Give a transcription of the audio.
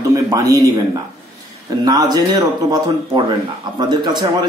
মাধ্যমে বানিয়ে নেবেন না, না জেনে রত্নপাথর পড়বেন না। আপনাদের কাছে আমার